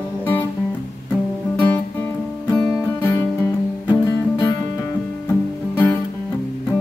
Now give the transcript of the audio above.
(no speech)